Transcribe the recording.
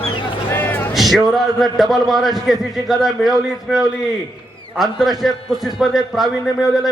शिवराजनं double Maharashtra केसरीची गदा मिळवलीच मिळवली. आंतरराष्ट्रीय कुस्ती स्पर्धेत प्रावीण्य मिळवलेलं.